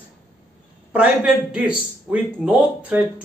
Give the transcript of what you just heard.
Private deeds with no threat.